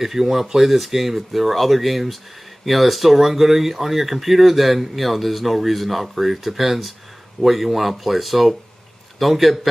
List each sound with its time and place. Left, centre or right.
0.0 s speech: centre